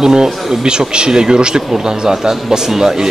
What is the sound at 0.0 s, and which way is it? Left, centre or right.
A man's voice, right.